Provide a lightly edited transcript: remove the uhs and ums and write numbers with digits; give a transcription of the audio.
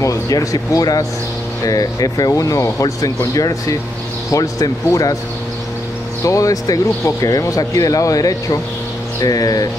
Jersey puras, F1 Holstein con Jersey, Holstein puras. Todo este grupo que vemos aquí del lado derecho.